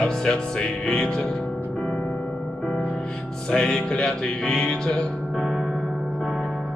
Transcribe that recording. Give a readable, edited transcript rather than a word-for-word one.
Цей вітер, цей клятий вітер.